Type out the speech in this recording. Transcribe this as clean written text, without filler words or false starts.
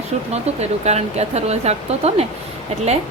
Shoot નહોતું કર્યું, કારણ કે અથર્વ જાગતો હતો ને એટલે.